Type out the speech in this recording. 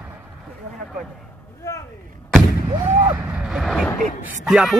Hostia puta.